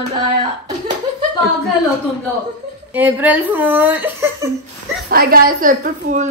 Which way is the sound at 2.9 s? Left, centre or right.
Centre.